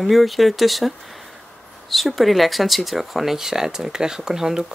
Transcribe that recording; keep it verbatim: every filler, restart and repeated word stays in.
Muurtje ertussen. Super relaxed en het ziet er ook gewoon netjes uit. En ik krijg ook een handdoek.